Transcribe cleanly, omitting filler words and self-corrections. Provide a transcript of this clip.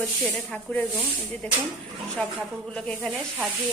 হচ্ছে এটা ঠাকুরের রুম। এই যে দেখুন সব ঠাকুরগুলোকে এখানে সাজিয়ে।